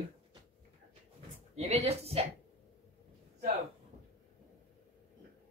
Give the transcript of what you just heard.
Give me just a sec. So.